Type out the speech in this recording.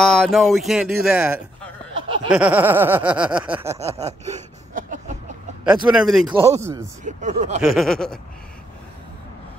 No, we can't do that. That's when everything closes. Right.